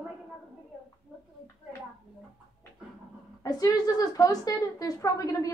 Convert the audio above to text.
As soon as this is posted, there's probably going to be